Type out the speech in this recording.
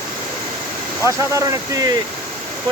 অসাধারণ একটি।